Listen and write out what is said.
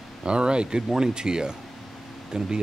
All right, good morning to you. Going to be